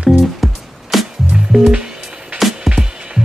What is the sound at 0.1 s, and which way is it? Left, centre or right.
Music, centre.